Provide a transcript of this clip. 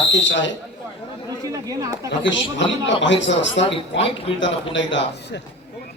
राकेश आहे. राकेश मालिकला बाहेरचा रस्ता आणि पॉइंट मिळताना पुन्हा एकदा.